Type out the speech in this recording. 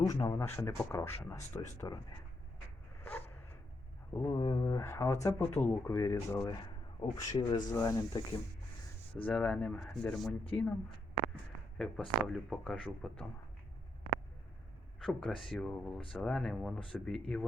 Наружна вона ще не покрашена з тої сторони. А оце потолок вирізали. Обшили зеленим таким зеленим дермантином. Як поставлю, покажу потім. Щоб красиво було зеленим, воно собі і.